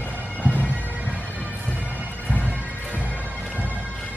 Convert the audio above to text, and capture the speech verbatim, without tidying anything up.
(no speech)